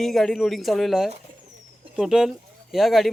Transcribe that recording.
ही गाडी लोडिंग चालवलेलं आहे. टोटल या गाडी.